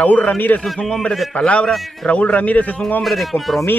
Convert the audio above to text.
Raúl Ramírez es un hombre de palabra, Raúl Ramírez es un hombre de compromiso.